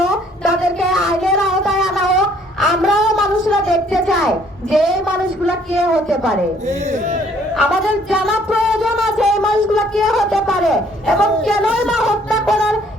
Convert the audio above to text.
তাদেরকে আইনের আওতায় আনা হোক। আমরাও মানুষরা দেখতে চাই যে এই মানুষগুলা কে হতে পারে। আমাদের জানা প্রয়োজন আছে এই মানুষগুলা কে হতে পারে এবং কেনই বা হত্যা করার।